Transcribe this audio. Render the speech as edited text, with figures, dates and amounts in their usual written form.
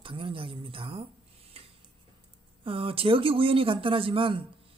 당연한 이야기입니다. 제어기 구현이 간단하지만